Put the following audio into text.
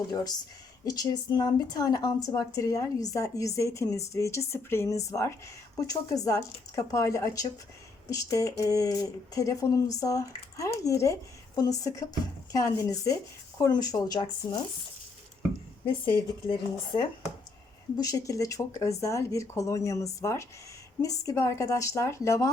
Oluyoruz. İçerisinden bir tane antibakteriyel yüzey temizleyici spreyimiz var. Bu çok özel. Kapağıyla açıp işte telefonunuza, her yere bunu sıkıp kendinizi korumuş olacaksınız ve sevdiklerinizi. Bu şekilde çok özel bir kolonyamız var. Mis gibi arkadaşlar. Lavanta.